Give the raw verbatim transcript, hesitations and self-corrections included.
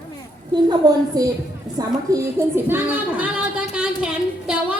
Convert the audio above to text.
ขึ้นข้างบนสิบสามัคคีขึ้นสิบ ถ้า ห้าค่ะ เราถ้าเราจะกางแขนแต่ว่า